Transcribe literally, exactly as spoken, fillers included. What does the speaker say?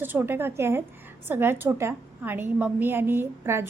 छोट्या काकी आहेत, सगळ्यात छोट्या, आणि मम्मी आणि प्राजू.